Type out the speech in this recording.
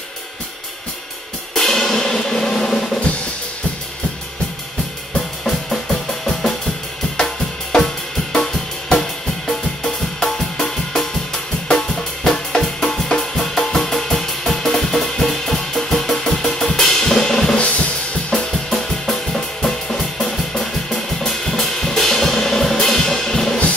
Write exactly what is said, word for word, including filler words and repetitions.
(no speech)